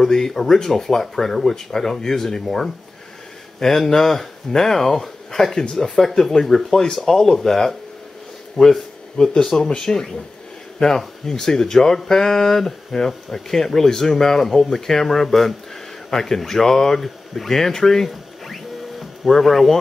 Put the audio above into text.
The original Phlatprinter, which I don't use anymore. And now I can effectively replace all of that with this little machine. Now, you can see the jog pad. You know, I can't really zoom out. I'm holding the camera, but I can jog the gantry wherever I want.